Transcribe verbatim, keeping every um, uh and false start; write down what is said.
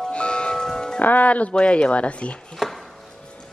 Ah, los voy a llevar así.